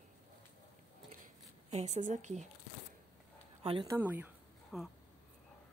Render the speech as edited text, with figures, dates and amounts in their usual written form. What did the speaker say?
Essas aqui. Olha o tamanho, ó.